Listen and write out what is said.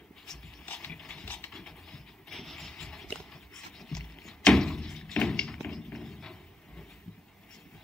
(no speech)